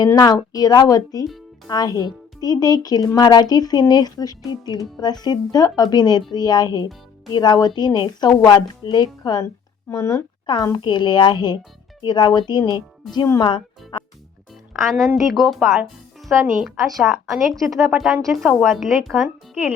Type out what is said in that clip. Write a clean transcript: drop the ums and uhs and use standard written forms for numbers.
नाव इरावती आहे. ती देखील मराठी सिनेसृष्टीतील प्रसिद्ध अभिनेत्री आहे. इरावतीने संवाद लेखन म्हणून काम केले आहे. इरावतीने झिम्मा, आनंदी गोपाळ, सनी अशा अनेक चित्रपटांचे संवाद लेखन केले.